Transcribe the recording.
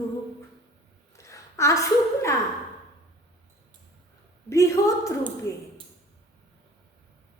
আসুক না বৃহৎ রূপে।